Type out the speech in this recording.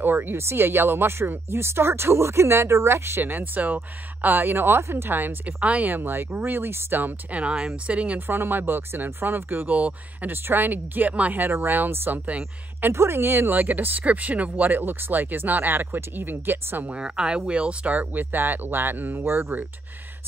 Or you see a yellow mushroom, you start to look in that direction. And so, you know, oftentimes if I am like really stumped and I'm sitting in front of my books and in front of Google and just trying to get my head around something and putting in like a description of what it looks like is not adequate to even get somewhere, I will start with that Latin word root.